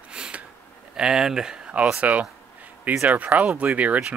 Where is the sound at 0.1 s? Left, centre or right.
Centre.